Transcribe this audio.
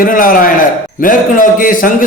திருநாராயணர். மேற்கு நோக்கி சங்கு